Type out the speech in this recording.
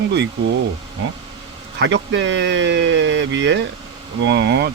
있고, 가격 대비에 뭐.